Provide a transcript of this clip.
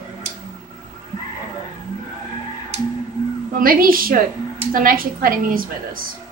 Well, maybe you should, because I'm actually quite amused by this.